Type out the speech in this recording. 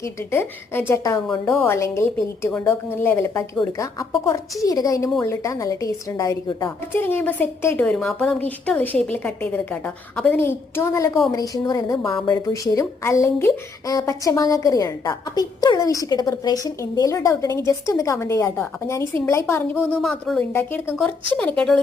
ഇട്ടിട്ട് ചട്ടകം കൊണ്ടോ അല്ലെങ്കിൽ പ്ലേറ്റ് കൊണ്ടോ ഒക്കെ ഇങ്ങനെ ലെവലപ്പാക്കി കൊടുക്കുക. അപ്പോൾ കുറച്ച് ജീരകം അതിന്റെ മുകളിലിട്ടാൽ നല്ല ടേസ്റ്റ് ഉണ്ടായിരിക്കും കേട്ടോ. കുറച്ച് നേരം കഴിയുമ്പോൾ സെറ്റ് ആയിട്ട് വരും. അപ്പോൾ നമുക്ക് ഇഷ്ടമുള്ള ഷേപ്പിൽ കട്ട് ചെയ്തെടുക്കാം കേട്ടോ. അപ്പോൾ ഇതിന് ഏറ്റവും നല്ല കോമ്പിനേഷൻ എന്ന് പറയുന്നത് മാമ്പഴ പുളിശ്ശേരിയും അല്ലെങ്കിൽ പച്ചമാങ്ങ കറിയാണ് കേട്ടോ. അപ്പോൾ ഇത്രയുള്ള വിഷുക്കയുടെ പ്രിപ്പറേഷൻ. എന്തെങ്കിലും ഡൗട്ട് ഉണ്ടെങ്കിൽ ജസ്റ്റ് ഒന്ന് കമന്റ് ചെയ്യാം കേട്ടോ. അപ്പോൾ ഞാൻ ഈ സിമ്പിളായി പറഞ്ഞു പോകുന്നത് മാത്രമേ ഉള്ളൂ, ഉണ്ടാക്കിയെടുക്കാൻ കുറച്ച് മെനക്കേടുള്ള.